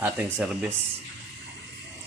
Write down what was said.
Ating service.